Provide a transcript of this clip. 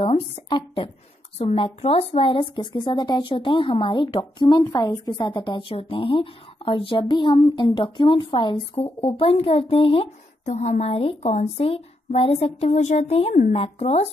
Active. So macros virus किसके साथ attach होते हैं? हमारे डॉक्यूमेंट फाइल्स के साथ अटैच होते हैं। और जब भी हम इन डॉक्यूमेंट फाइल्स को ओपन करते हैं तो हमारे कौन से वायरस एक्टिव हो जाते हैं? मैक्रोस।